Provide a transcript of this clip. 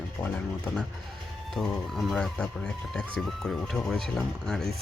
বলার মতো না। তো আমরা তারপরে একটা ট্যাক্সি বুক করে উঠে পড়েছিলাম। আর এই।